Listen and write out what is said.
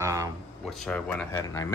which I went ahead and I